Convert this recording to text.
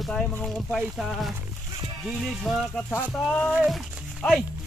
Tayo mangungumpay sa gilid mga katatay. Ay!